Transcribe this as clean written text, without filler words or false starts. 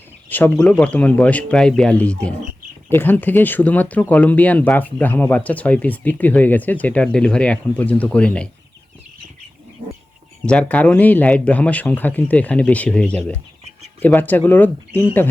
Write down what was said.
সবগুলো বর্তমান বয়স প্রায় 42 দিন। এখান থেকে শুধুমাত্র কলম্বিয়ান বাফ ব্রাহ্মা বাচ্চা 6 পিস বিক্রি হয়ে গেছে, যেটার ডেলিভারি এখন পর্যন্ত করে নাই, যার কারণেই লাইট ব্রাহ্মার সংখ্যা কিন্তু এখানে বেশি হয়ে যাবে। এ বাচ্চাগুলোরও তিনটা।